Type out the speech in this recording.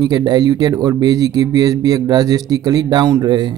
के डाइल्यूटेड और basic EPS भी एक ड्रास्टिकली डाउन रहे।